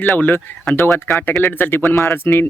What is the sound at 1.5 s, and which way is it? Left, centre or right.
Speech, left.